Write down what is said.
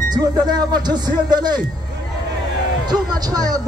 Tuendelee ama tusiendelee? Too much fire.